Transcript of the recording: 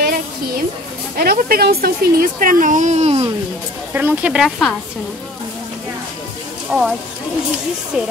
Aqui. Eu não vou pegar uns tão fininhos pra não quebrar fácil, né? Ó, aqui tem giz de cera.